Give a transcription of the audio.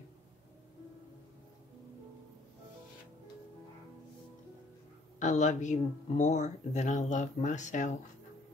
I love you more than I love myself.